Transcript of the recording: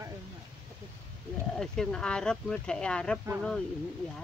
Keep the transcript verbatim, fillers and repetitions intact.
Ya, sing arep ngono dhek arep ngono ya.